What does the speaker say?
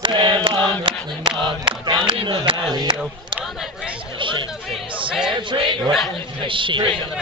Fair long rattling log, down in the valley, oh. On that branch This is my shady face. Fair trade, What? My shady.